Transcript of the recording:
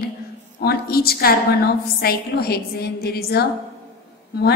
On each carbon of cyclohexane there is a one.